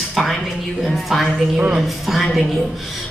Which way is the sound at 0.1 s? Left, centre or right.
Centre.